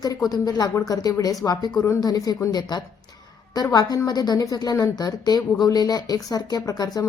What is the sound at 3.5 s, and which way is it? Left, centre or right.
Speech, left.